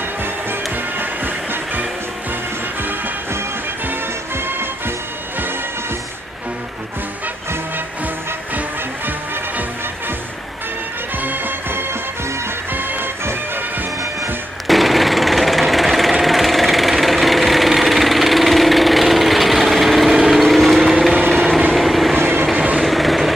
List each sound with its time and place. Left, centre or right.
0.2 s music: right
3.8 s music: right
8.5 s music: right
11.1 s music: right
14.7 s jackhammer: centre
21.2 s a sound: centre
21.7 s vehicle: centre